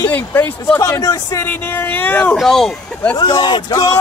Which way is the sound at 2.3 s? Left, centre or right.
Centre.